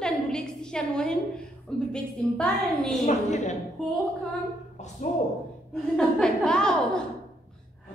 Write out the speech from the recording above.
Denn? Du legst dich ja nur hin und bewegst den Ball nicht. Was macht ihr denn? Hochkommen. Ach so. Wir sind doch beim Bauch.